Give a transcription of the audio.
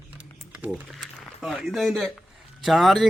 ഓ, ഇതതിന്റെ charging.